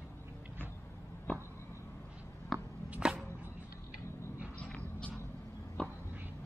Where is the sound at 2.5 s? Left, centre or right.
Centre.